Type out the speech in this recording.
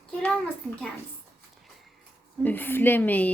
Kir olmasın kendisi. Üflemeyin.